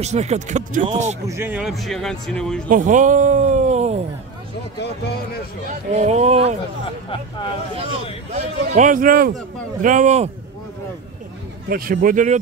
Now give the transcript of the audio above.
Nekad kad čitaš. No, okruženje lepši jaganci nego išlo. Oho! To nešto. Oho! Pozdrav! Zdravo! Pa će bude li od